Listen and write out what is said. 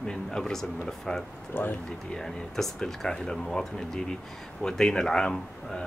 من أبرز الملفات اللي يعني تثقل كاهل المواطن الليبي والدين العام.